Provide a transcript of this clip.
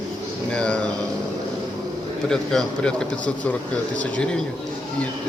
Порядка 540 тисяч гривень. І